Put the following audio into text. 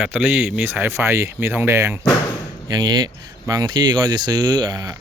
ตเตอรี่มีสายไฟมีทองแดง อย่างนี้บางที่ก็จะซื้อ